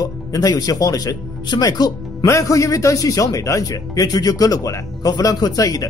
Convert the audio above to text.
让他有些慌了神。是麦克。麦克因为担心小美的安全，便直接跟了过来。可弗兰克在意的。